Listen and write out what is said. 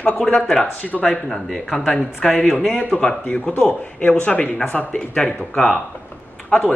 これだったらシートタイプなんで簡単に使えるよねとかっていうことを、おしゃべりなさっていたりとか、あとは